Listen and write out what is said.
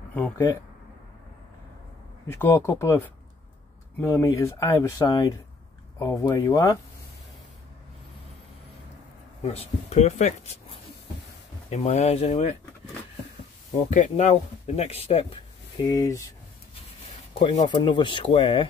Okay, just go a couple of millimeters either side of where you are. That's perfect in my eyes anyway. Okay, now the next step is cutting off another square.